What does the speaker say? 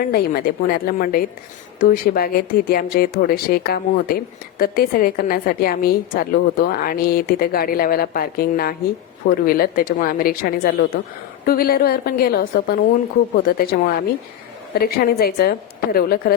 मंडईमध्ये, पुण्यातल्या मंडईत तुळशीबागेत तिथे आमचे थोडेसे कामं होते, तर ते सगळे करण्यासाठी आम्ही चाललो होतो. आणि तिथे गाडी लावायला पार्किंग नाही फोर व्हीलर, त्याच्यामुळे आम्ही रिक्षाने चाललो होतो. टू व्हीलरवर पण गेलो असतो, पण ऊन खूप होतं, त्याच्यामुळे आम्ही रिक्षाने जायचं ठरवलं. खरं.